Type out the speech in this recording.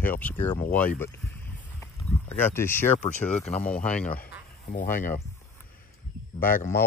Help scare them away. But I got this shepherd's hook, and I'm gonna hang a bag of